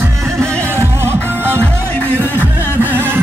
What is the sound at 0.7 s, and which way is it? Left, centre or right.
Music, right.